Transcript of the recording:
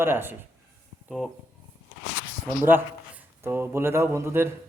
আসি। তো বন্ধুরা, তো বলে দাও বন্ধুদের।